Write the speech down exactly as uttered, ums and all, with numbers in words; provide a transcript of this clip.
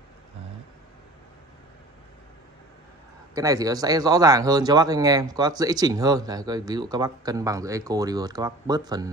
Đấy. Cái này thì nó sẽ rõ ràng hơn cho bác anh em, các bác dễ chỉnh hơn. Đấy, ví dụ các bác cân bằng giữa eco, reverb, các bác bớt phần.